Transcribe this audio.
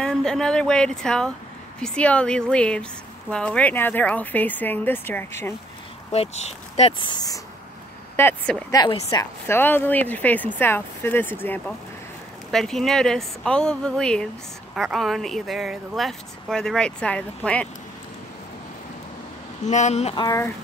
And another way to tell, if you see all these leaves, well, right now they're all facing this direction, which that's that way south. So all the leaves are facing south for this example. But if you notice, all of the leaves are on either the left or the right side of the plant. None are